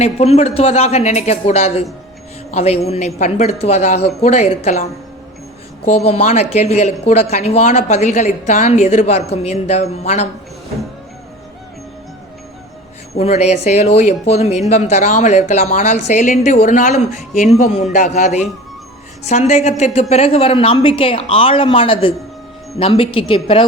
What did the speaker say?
புண்படுத்துவதாக நினைக்கக்கூடாது. அவை உன்னை பண்படுத்துவதாக கூட இருக்கலாம். கோபமான கேள்விகளுக்கு கூட கனிவான பதில்களைத்தான் எதிர்பார்க்கும் இந்த மனம். உன்னுடைய செயலோ எப்போதும் இன்பம் தராமல் இருக்கலாம். ஆனால் செயலின்றி ஒரு நாளும் இன்பம் உண்டாகாதே. சந்தேகத்திற்கு பிறகு வரும் நம்பிக்கை ஆழமானது. நம்பிக்கைக்கு பிறகு.